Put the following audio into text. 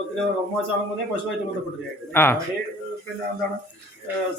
ഓർമ്മ വെച്ചാലും മുതലേ പശുവായിട്ട് ബന്ധപ്പെട്ടിട്ടായിരുന്നു. പിന്നെ എന്താണ്?